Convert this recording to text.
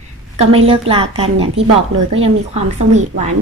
ก็ไม่เลิกลากันอย่างที่บอกเลยก็ยังมีความสวีทหวาน